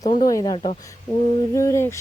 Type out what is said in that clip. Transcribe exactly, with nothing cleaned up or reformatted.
എടുത്തുകൊണ്ട് പോയതാട്ടോ. ഒരു രക്ഷ.